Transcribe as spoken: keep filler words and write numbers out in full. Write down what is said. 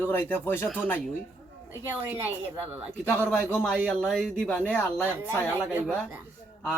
করাইতে পয়সা তো নাই ওই। পয়সা ওই নাই রে বাবা। কিতা করবা গো মাই, আল্লাহ দিবানে, আল্লাহ ছায়া লাগাইবা।